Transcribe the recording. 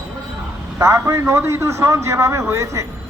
তারপরে নদী দূষণ যেভাবে হয়েছে।